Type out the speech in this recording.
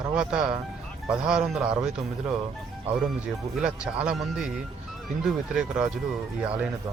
తర్వాత 1669లో ఔరంగజేబు, ఇలా చాలామంది హిందూ వ్యతిరేక రాజులు ఈ ఆలయాన్ని